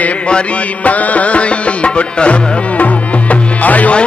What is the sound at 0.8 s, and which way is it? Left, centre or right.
Music, left.